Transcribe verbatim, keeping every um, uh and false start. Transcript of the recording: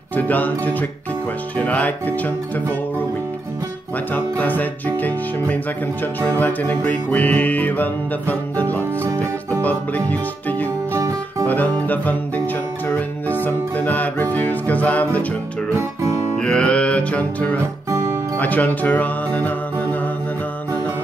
To dodge a tricky question, I could chunter for a week. My top class education means I can chunter in Latin and Greek. We've underfunded lots of things the public used to use, but underfunding chuntering is something I'd refuse, 'cause I'm the chunterer, yeah, chunterer. I chunter on and on and on and on and on.